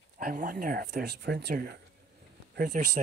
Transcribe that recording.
I wonder if there's printer.